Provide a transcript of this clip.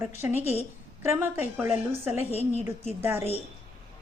ರಕ್ಷಣೆಗೆ ಕ್ರಮ ಕೈಗೊಳ್ಳಲು ಸಲಹೆ ನೀಡುತ್ತಿದ್ದಾರೆ.